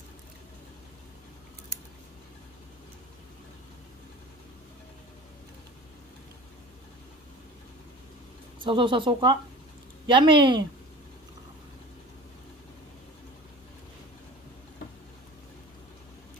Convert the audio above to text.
Sawsaw sa suka. Yummy!